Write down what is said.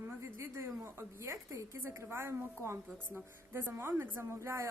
Ми відвідуємо об'єкти, які закриваємо комплексно, де замовник замовляє.